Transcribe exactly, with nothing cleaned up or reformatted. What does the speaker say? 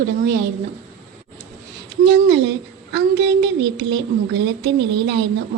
തുടങ്ങുകയായിരുന്നു. ഞങ്ങൾ അങ്കിളിന്റെ വീട്ടിലെ മുകളിലത്തെ നിലയിലായിരുന്നു.